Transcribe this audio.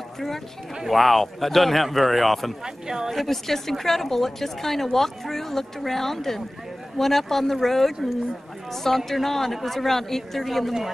Through our camp. Wow, that doesn't happen very often. It was just incredible. It just kind of walked through, looked around, and went up on the road and sauntered on. It was around 8:30 in the morning.